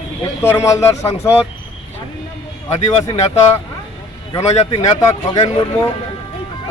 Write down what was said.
উত্তর মালদার সাংসদ, আদিবাসী নেতা, জনজাতি নেতা খগেন মুর্মু।